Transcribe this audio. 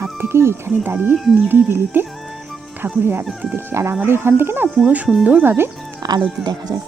থেকে এখানে দাঁড়িয়ে নিরিবিলিতে ঠাকুরের আরতি দেখি। আর আমাদের এখান থেকে না পুরো সুন্দরভাবে আরতি দেখা যায়।